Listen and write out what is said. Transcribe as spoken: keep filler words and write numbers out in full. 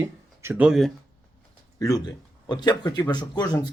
Чудові люди. От я б хотів би, щоб кожен.